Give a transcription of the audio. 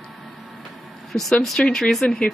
For some strange reason, he